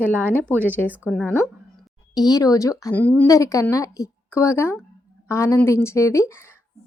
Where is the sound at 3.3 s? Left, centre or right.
Left.